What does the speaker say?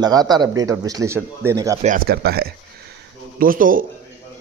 लगातार अपडेट और विश्लेषण देने का प्रयास करता है। दोस्तों,